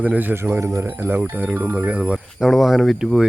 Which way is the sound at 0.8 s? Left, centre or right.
Right.